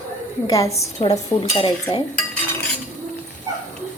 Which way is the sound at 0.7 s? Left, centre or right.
Left.